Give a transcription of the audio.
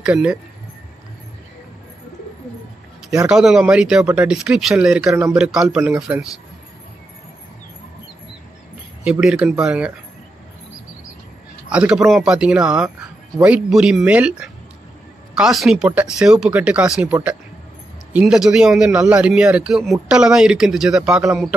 கன்று. யாருக்காவது அந்த மாதிரி தேவைப்பட்ட டிஸ்கிரிப்ஷனில் இருக்கிற நம்பருக்கு கால் பண்ணுங்கள் ஃப்ரெண்ட்ஸ். எப்படி இருக்குன்னு பாருங்கள். அதுக்கப்புறமா பார்த்தீங்கன்னா ஒயிட் புரி மேல் காஸ்னி பொட்டை, சிவப்பு கட்டு காஸ்னி பொட்டை. இந்த ஜதையும் வந்து நல்லா அருமையாக இருக்குது. முட்டையில் தான் இருக்குது இந்த ஜதை. பார்க்கலாம், முட்டை.